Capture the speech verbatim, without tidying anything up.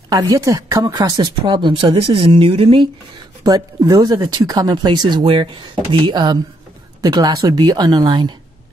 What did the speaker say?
I've yet to come across this problem, so this is new to me, but those are the two common places where the, um, the glass would be unaligned.